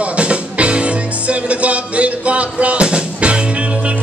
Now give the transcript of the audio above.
6, 7 o'clock, 8 o'clock, rock.